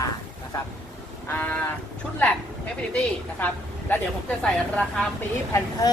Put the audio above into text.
นะครับ ชุด rack Xfinity นะครับ แล้วเดี๋ยวผมจะใส่ราคาปี Panther.